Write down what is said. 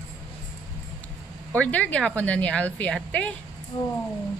Order gihapon na ni Alfie, ate. Oh.